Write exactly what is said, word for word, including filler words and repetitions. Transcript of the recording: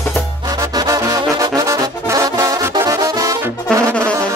(no speech)